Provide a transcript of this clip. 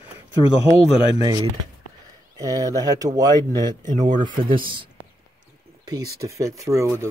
Through the hole that I made, and I had to widen it in order for this piece to fit through.